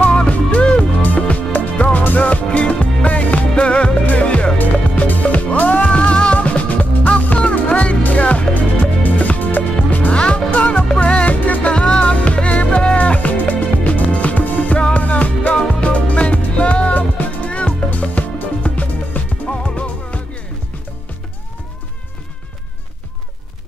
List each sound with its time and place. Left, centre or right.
0.0 s music: left
2.4 s music: left
4.6 s music: left
10.1 s music: left
11.7 s music: centre